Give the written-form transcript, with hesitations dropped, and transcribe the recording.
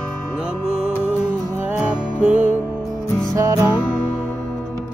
너무 아픈 사랑.